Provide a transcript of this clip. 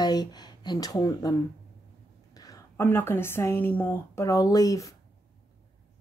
And taunt them. I'm not going to say any more, but I'll leave.